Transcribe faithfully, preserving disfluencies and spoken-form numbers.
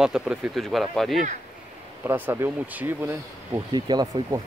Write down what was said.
Nota Prefeitura de Guarapari para saber o motivo, né? Por que que ela foi cortada.